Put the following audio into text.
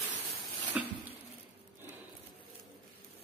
(no speech)